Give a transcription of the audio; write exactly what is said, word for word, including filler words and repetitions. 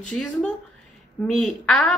Mi.